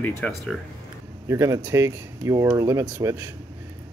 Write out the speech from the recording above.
Tester. You're going to take your limit switch.